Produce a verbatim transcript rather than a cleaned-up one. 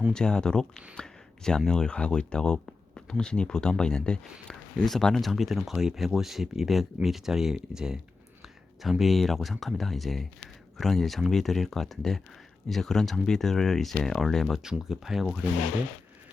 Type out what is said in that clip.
통제하도록 이제 압력을 가하고 있다고 통신이 보도한 바 있는데, 여기서 많은 장비들은 거의 백오십, 이백 밀리미터짜리 이제 장비라고 생각합니다. 이제 그런 이제 장비들일 것 같은데, 이제 그런 장비들을 이제 원래 뭐 중국에 팔고 그랬는데.